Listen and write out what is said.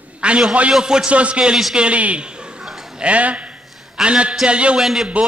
And you how your foot so scaly, scaly. Eh? And I tell you when the boat